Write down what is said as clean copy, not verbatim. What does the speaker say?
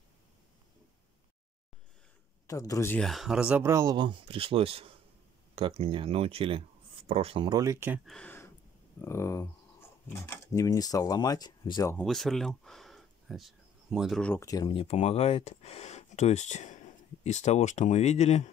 Так, друзья, разобрал его. Пришлось, как меня научили в прошлом ролике, не стал ломать, взял, высверлил. Мой дружок теперь мне помогает. То есть из того, что мы видели,